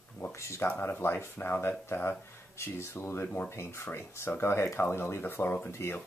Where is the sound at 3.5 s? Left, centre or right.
Left.